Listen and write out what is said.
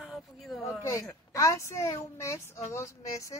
Un poquito. Ok, hace un mes o 2 meses.